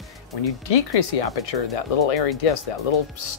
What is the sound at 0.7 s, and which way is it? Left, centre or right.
Speech, left.